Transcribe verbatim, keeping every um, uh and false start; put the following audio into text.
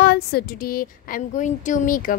Also today I'm going to make a